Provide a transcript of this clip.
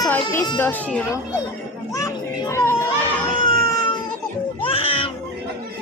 6 piece 10 euro.